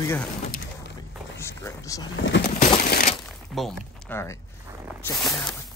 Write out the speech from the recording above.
We got? Just grab this out of here. Boom. All right. Check it out.